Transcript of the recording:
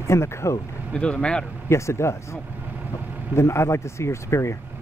In the code. It doesn't matter. Yes, it does. No. Then I'd like to see your superior.